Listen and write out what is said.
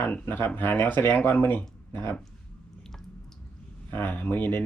นะครับ หาแนวแสลงก่อนมื้อนี้นะครับ มื้อนี้ได้